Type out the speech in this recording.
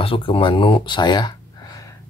Masuk ke menu saya.